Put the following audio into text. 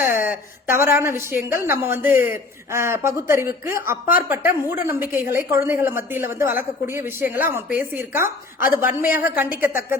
தவறான விஷயங்கள். நம்ம வந்து பகுத்தறிவுக்கு அப்பாற்பட்ட மூட நம்பிக்கைகளை குழந்தைகளை மத்தியில வந்து வளர்க்கக்கூடிய விஷயங்களை அவன் பேசியிருக்கான். அது வன்மையாக கண்டிக்கத்தக்கது.